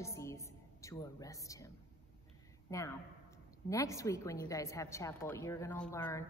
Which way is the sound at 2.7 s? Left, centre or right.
Centre.